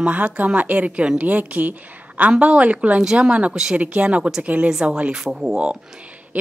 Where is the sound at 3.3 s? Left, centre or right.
Right.